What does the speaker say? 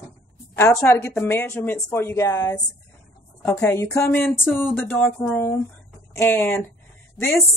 I'll try to get the measurements for you guys. Okay, you come into the dark room, and this